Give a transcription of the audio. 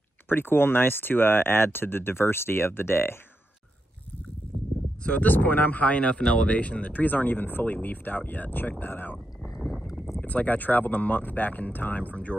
Pretty cool, nice to add to the diversity of the day. So at this point, I'm high enough in elevation, the trees aren't even fully leafed out yet. Check that out. It's like I traveled a month back in time from Georgia.